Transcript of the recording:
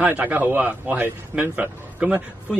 Hi，大家好啊，我係 Manfred，咁咧歡。